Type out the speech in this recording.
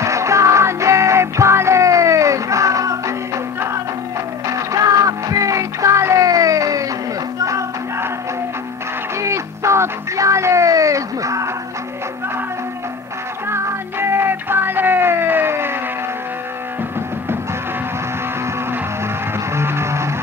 Kanibalizm! Kapitalizm! I socjalizm! Kanibalizm!